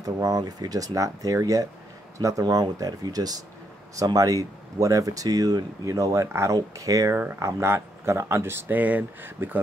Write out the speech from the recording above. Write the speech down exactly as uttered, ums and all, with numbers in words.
Wrong if you're just not there yet. There's nothing wrong with that. If you just somebody whatever to you and you know what, I don't care. I'm not gonna understand because